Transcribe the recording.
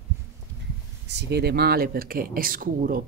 Si vede male perché è scuro.